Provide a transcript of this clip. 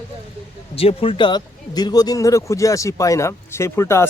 যে ফুলটা দীর্ঘদিন ধরে খুঁজে আসি পাই না, সেই ফুলটা।